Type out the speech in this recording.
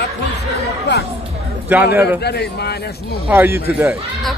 Johnetta, That ain't mine, that's mine. How are you today? I'm